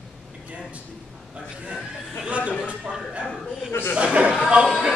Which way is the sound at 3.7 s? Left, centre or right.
Left.